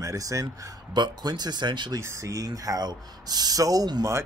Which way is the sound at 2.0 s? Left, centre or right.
Right.